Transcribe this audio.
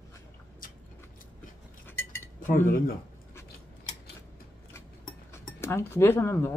팔아도 되겠나? 아니, 집에서만 먹어.